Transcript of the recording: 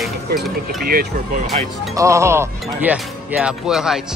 Of course, I put the BH for Boyle Heights. Oh, yeah, Boyle Heights.